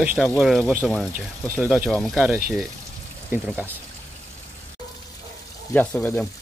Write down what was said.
Ăștia vor să mănânce. O să le dau ceva mâncare și intru în casă. Ia să vedem.